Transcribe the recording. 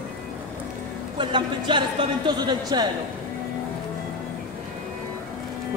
Quel lampeggiare spaventoso del cielo.